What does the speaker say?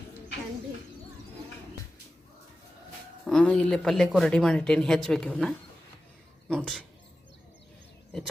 ಇಲ್ಲಿ ಪಲ್ಯಕ್ಕೂ ರೆಡಿ ಮಾಡಿಟ್ಟೇನಿ, ಹೆಚ್ಚಬೇಕು ಇವನ್ನ ನೋಡ್ರಿ.